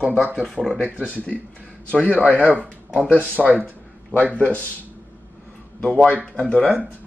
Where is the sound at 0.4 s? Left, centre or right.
Centre.